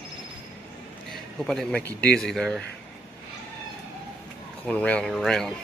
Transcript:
Hope I didn't make you dizzy there. Going around and around.